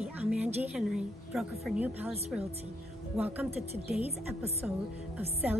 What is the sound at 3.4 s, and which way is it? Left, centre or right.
Speech, right.